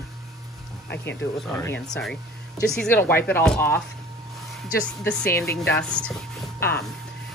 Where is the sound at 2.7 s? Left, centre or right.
Centre.